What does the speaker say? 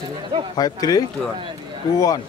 53 21। 21।